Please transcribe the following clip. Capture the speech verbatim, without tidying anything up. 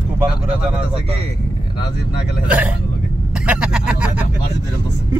খুব ভালো করে জানার কথা। রাজীব না গেলে লগে। রাজীব।